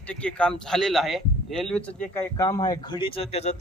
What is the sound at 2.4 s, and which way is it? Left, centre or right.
Speech, centre.